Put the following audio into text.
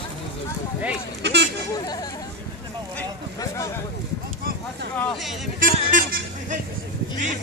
Hey.